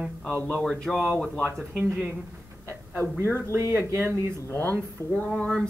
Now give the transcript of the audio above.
Lower jaw with lots of hinging. Weirdly, again, these long forearms.